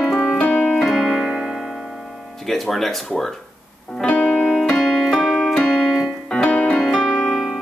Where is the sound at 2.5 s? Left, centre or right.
Centre.